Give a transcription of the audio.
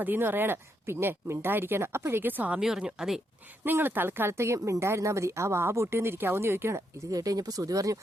മതിയെന്ന് പറയാണ്. പിന്നെ മിണ്ടായിരിക്കണം. അപ്പോഴേക്ക് സ്വാമി പറഞ്ഞു, അതെ നിങ്ങൾ തൽക്കാലത്തേക്ക് മിണ്ടായിരുന്നാ മതി, ആ വാ പൊട്ടിയൊന്നിരിക്കാവെന്ന് ചോദിക്കുകയാണ്. ഇത് കേട്ട് കഴിഞ്ഞപ്പോ ശ്രുതി പറഞ്ഞു,